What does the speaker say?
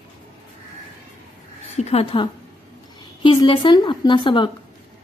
सीखा था। His lesson, अपना सबक।